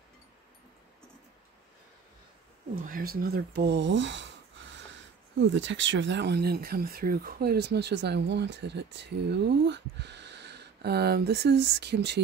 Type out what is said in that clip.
Oh, here's another bowl. Ooh, the texture of that one didn't come through quite as much as I wanted it to. This is kimchi.